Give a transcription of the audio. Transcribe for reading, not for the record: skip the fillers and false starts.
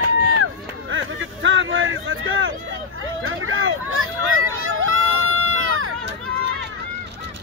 Hey, look at the time, ladies. Let's go. Time to go.